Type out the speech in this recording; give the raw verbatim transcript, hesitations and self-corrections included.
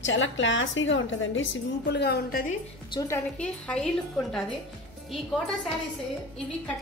చాలా క్లాసీగా ఉంటుందండి, సింపుల్గా ఉంటుంది, చూడటానికి హై లుక్ ఉంటుంది. ఈ కోటా శారీస్ ఇవి.